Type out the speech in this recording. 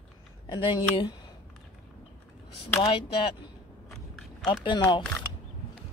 And then you slide that up and off.